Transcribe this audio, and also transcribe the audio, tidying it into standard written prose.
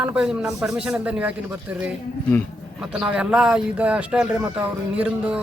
ನನ್ನ ಪರ್ಮಿಷನ್ ಇಲ್ಲದೆ ನೀವು ಯಾಕೆ ಇಲ್ಲಿ ಬರ್ತೀರಿ? ಮತ್ತು ನಾವೆಲ್ಲ ಇದು ಅಷ್ಟೇ ಅಲ್ರಿ, ಮತ್ತು ಅವ್ರು ನೀರಿಂದು.